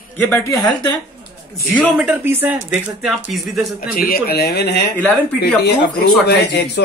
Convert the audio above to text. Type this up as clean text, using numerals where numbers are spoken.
ये battery health है, 0 metre piece है, देख सकते हैं आप, पीस भी देख सकते हैं। अच्छा, ये 11 है, 11 PT approve, 128।